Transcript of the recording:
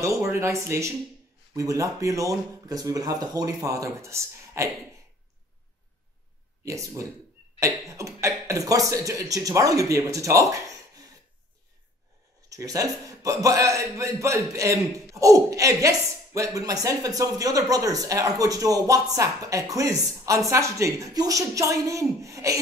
Though we're in isolation, we will not be alone because we will have the Holy Father with us. Yes, well, and of course, tomorrow you'll be able to talk to yourself. But yes. Well, myself and some of the other brothers are going to do a WhatsApp quiz on Saturday. You should join in.